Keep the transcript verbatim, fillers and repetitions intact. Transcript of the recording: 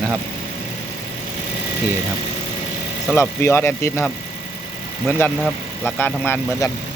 นะครับ โอเคนะครับ สำหรับ Vios Altis นะครับ เหมือนกันนะครับ หลักการทำงานเหมือนกัน